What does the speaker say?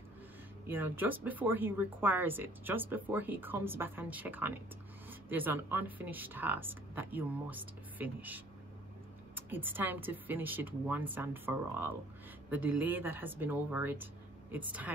You know, just before he requires it, just before he comes back and check on it, there's an unfinished task that you must finish. It's time to finish it once and for all. The delay that has been over it, it's time.